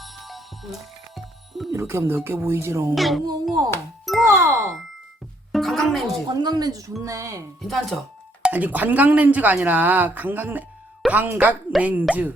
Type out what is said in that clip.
뭐야? 이렇게 하면 넓게 보이지롱. 우와, 우와, 우와. 관광 렌즈. 관광 렌즈 좋네. 괜찮죠? 아니, 관광 렌즈가 아니라 광각 렌즈.